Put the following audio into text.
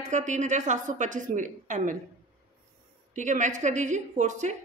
इसका 3725 ml। ठीक है, मैच कर दीजिए 4 से।